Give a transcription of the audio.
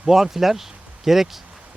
Bu amfiler gerek